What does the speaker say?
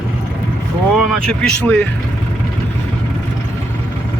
О, наче пішли.